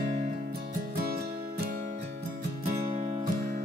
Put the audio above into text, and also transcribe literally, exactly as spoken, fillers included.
(no speech)